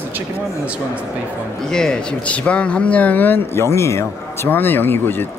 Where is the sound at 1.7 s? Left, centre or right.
Centre; by 5.3 s left.